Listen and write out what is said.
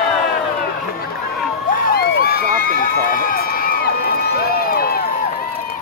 It's a shopping cart.